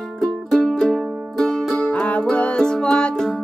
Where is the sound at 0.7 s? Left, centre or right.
Centre.